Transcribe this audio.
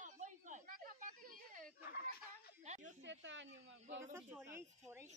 यो सेता। यो सब छोरै छोरै।